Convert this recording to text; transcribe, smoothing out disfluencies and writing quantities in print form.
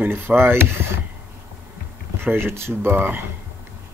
25, pressure 2 bar.